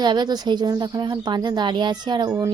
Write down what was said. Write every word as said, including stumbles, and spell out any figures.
যাবে। তো সেই জন্য দেখো আমি এখন পাঁচে দাঁড়িয়ে আছি, আর ও।